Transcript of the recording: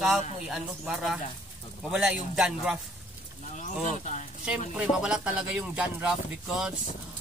Scalp mo i-ano para mawala yung dandruff. Oh, syempre mawala talaga yung dandruff because